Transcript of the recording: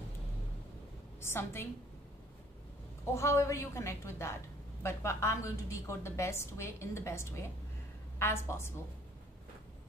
Something, or however you connect with that. But I'm going to decode the best way, in the best way as possible.